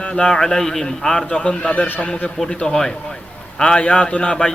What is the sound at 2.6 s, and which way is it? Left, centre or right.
A man's voice, centre.